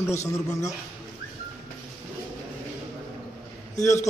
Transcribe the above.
రోజు సందర్భంగా నియోజక.